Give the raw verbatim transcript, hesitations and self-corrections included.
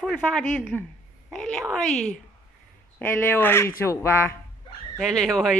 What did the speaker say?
Fuld fart i den. Hvad laver I? Hvad laver I to, var? Hvad laver I?